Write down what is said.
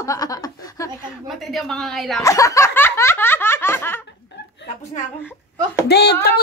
Matindi ang mga kailangan. Tapos na ako. Dave, tapos.